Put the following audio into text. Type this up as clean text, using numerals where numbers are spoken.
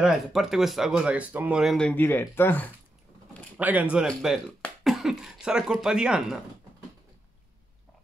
Ragazzi, a parte questa cosa che sto morendo in diretta, la canzone è bella. Sarà colpa di Anna.